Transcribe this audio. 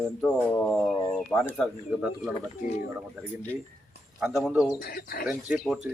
ఎంతో బానిస బ్రతుకులను బతికి ఇవ్వడం జరిగింది. అంతకుముందు ఫ్రెంచి, పోర్చుగీస్.